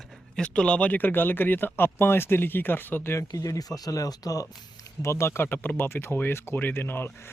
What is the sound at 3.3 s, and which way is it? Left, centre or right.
Speech, left.